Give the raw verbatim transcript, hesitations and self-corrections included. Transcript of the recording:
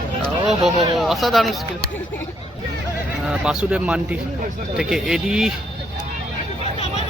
ও হো হো হো, অসাধারণ স্কিল। বাসুদেব মান্ডি থেকে এডি।